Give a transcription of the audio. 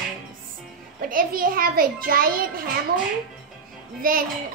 But if you have a giant hammer, then